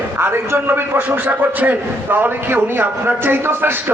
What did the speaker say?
আরেকজন নবীর প্রশংসা করছেন, তাহলে কি উনি আপনার চাইতেও শ্রেষ্ঠ?